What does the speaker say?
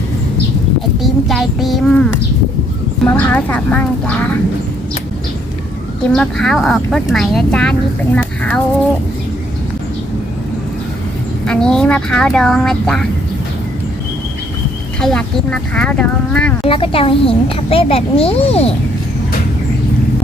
ไอติมใจติม มะพร้าวสับมั่งจ้า ติมมะพร้าวออกรสใหม่นะจ้านี่เป็นมะพร้าว อันนี้มะพร้าวดองนะจ๊ะ ใครอยากกินมะพร้าวดองมั่ง แล้วก็จะมาเห็นคาเฟ่แบบนี้